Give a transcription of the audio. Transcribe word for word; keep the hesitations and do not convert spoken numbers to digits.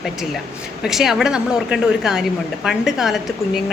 പറ്റില്ല. പക്ഷേ അവിടെ നമ്മൾ ഓർക്കേണ്ട ഒരു കാര്യമുണ്ട്. പണ്ട് കാലത്ത് കുഞ്ഞുങ്ങൾ.